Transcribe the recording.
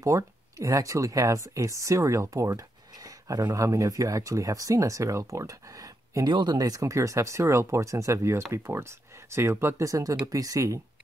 Port. It actually has a serial port. I don't know how many of you actually have seen a serial port. In the olden days, computers have serial ports instead of USB ports. So you plug this into the PC.